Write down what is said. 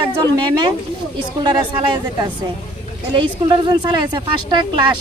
একজন ম্যামে স্কুলটারে চালাই যেতেছে, তাহলে স্কুলটারে যখন চালাই আছে পাঁচটা ক্লাস।